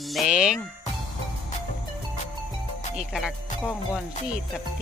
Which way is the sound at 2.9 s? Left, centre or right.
Centre.